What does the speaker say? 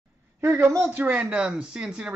Here we go, multi-random CNC number